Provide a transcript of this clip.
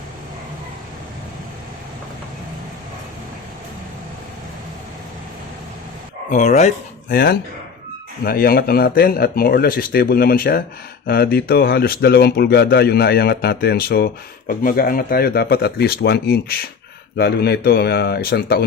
Alright, ayan. Naiangat na natin at more or less stable naman siya. Dito halos 2 pulgada yung naiangat natin. So pag mag-aangat tayo, dapat at least 1 inch. Lalo na ito, isang taon.